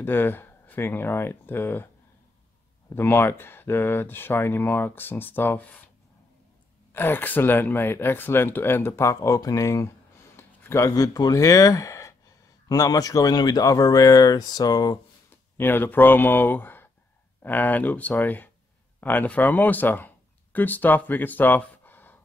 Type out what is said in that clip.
The thing, right? The mark, the shiny marks and stuff. Excellent, mate. Excellent to end the pack opening. We've got a good pull here. Not much going on with the other rares, so you know, the promo and oops, sorry, and the Pheromosa. Good stuff, wicked stuff.